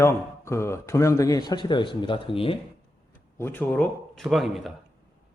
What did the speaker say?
조명등이 설치되어 있습니다. 등이 우측으로 주방입니다.